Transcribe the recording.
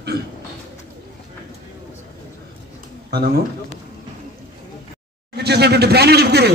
మనము చేసినటువంటి బ్రాహ్మణులు.